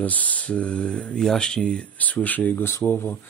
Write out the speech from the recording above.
Coraz jaśniej słyszę Jego słowo.